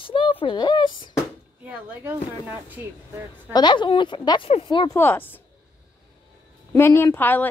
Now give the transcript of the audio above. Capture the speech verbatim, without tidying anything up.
Though for this? Yeah, Legos are not cheap. They're expensive. Oh, that's only for, that's for four plus. Minion Pilot.